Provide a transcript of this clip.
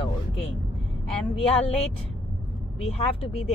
Game. And we are late. We have to be there.